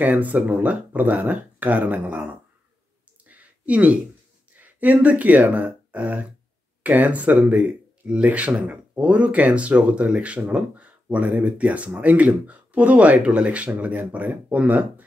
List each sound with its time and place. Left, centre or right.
0.0 s speech: right
3.3 s a sound: right
4.6 s speech: right